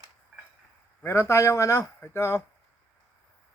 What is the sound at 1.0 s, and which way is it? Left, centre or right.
Speech, left.